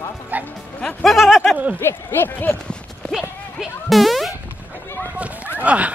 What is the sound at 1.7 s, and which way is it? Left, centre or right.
Speech, left.